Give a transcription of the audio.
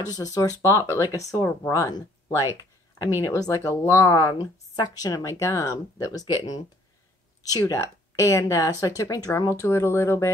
Just a sore spot, but like a sore run. Like, I mean, it was like a long section of my gum that was getting chewed up. And so I took my Dremel to it a little bit.